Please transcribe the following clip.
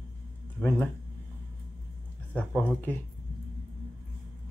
Tá vendo, né? Essa é a forma que.